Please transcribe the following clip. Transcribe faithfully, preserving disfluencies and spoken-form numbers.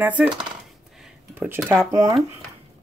That's it. Put your top on.